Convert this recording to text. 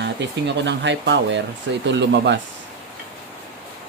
Testing ako ng high power, so ito lumabas.